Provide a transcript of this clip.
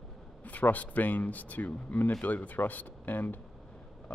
thrust vanes to manipulate the thrust and